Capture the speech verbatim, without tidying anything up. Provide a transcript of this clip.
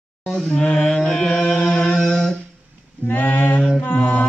Megyek, mert már.